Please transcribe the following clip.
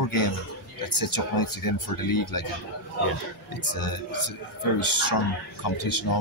Game that sets you up nicely then for the league. Like, yeah, it's a very strong competition.